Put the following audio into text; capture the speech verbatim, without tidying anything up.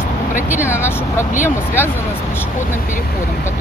Обратили на нашу проблему, связанную с пешеходным переходом.